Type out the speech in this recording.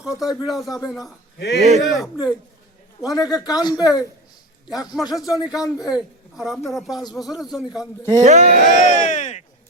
কথায় ভিড়া যাবে না, লাভ নেই। অনেকে কানবে, এক মাসের জন্য কানবে, আর আপনারা 5 বছরের জন্য কানবে।